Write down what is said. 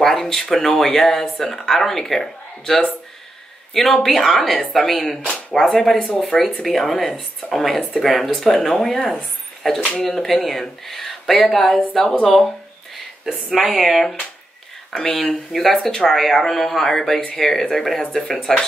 Why didn't you put no or yes? And I don't really care. Just, you know, be honest. I mean, why is everybody so afraid to be honest on my Instagram? Just put no or yes. I just need an opinion. But yeah, guys, that was all. This is my hair. I mean, you guys could try it. I don't know how everybody's hair is. Everybody has different textures.